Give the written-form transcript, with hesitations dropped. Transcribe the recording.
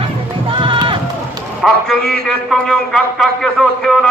박정희 대통령 각하께서 태어나.